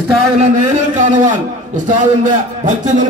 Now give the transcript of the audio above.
ഉസ്താദിനെ നേരിൽ കാണുവാൻ, ഉസ്താദിന്റെ ഭക്തി.